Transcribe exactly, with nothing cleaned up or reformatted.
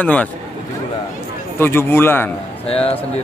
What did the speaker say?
Mas? Tujuh bulan. Tujuh bulan. Saya sendiri.